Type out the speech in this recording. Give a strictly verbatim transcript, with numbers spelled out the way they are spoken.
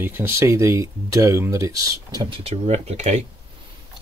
You can see the dome that it's attempted to replicate.